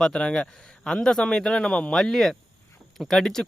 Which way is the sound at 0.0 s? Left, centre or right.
Centre.